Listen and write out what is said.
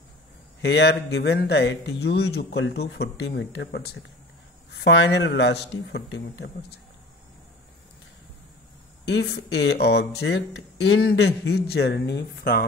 Here given that u is equal to 40 meter per second, final velocity 40 meter per second. If a object end his journey from